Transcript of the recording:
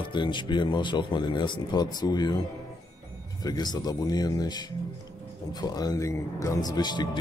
Nach dem Spiel mache ich auch mal den ersten Part zu hier. Vergesst das Abonnieren nicht. Und vor allen Dingen ganz wichtig, die